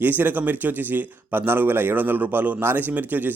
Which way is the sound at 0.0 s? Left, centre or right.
Right.